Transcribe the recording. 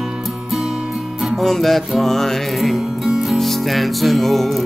On that line stands an old